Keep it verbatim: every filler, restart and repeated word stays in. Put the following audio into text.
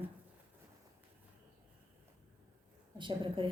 अशा प्रकारे.